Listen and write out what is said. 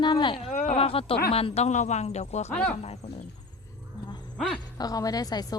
นั่นแหละ เพราะว่าเขาตกมันต้องระวังเดี๋ยวกลัวเขาไปทำร้ายคนอื่น นะคะ เพราะเขาไม่ได้ใส่โซ่